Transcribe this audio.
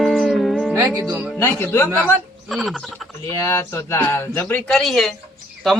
નહીં કીધું અમે. નહીં કીધું એમ તમને? હમ. લ્યા, તો જબરી કરી હે. તો.